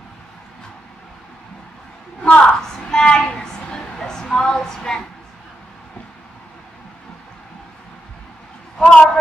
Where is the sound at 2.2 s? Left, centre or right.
Left.